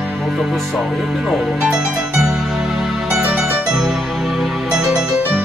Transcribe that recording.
Voltou pro sol. E de novo.